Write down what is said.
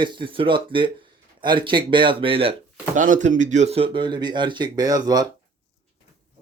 Süratli erkek beyaz beyler. Tanıtım videosu, böyle bir erkek beyaz var.